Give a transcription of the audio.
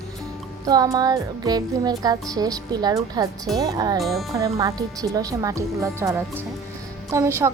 তো আমার গ্রেট ভীমের কাজ শেষ, পিলার উঠাচ্ছে, আর ওখানে মাটি ছিল, সে মাটিগুলো চড়াচ্ছে। তো আমি।